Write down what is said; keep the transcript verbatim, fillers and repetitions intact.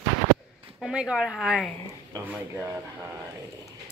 Oh my god, hi. Oh my god, hi.